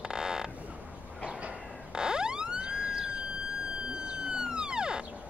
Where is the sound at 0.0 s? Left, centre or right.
Centre.